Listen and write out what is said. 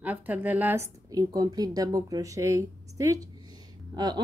After the last incomplete double crochet stitch.